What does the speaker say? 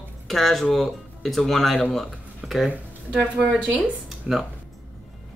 Casual, it's a one-item look, okay? Do I have to wear with jeans? No.